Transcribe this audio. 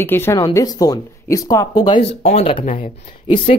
On this phone, इसको आपको guys on रखना है। इससे।